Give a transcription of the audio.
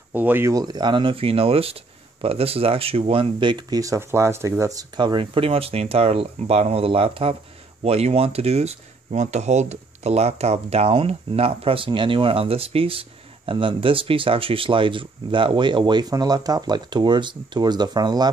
Well, I don't know if you noticed, but this is actually one big piece of plastic that's covering pretty much the entire bottom of the laptop. What you want to do is you want to hold the laptop down, not pressing anywhere on this piece, and then this piece actually slides that way away from the laptop, like towards the front of the laptop.